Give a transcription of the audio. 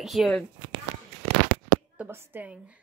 Here, the Mustang.